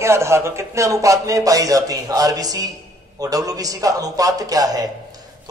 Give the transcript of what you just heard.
के आधार पर कितने अनुपात में पाई जाती है? आरबीसी और डब्ल्यूबीसी का अनुपात क्या है? तो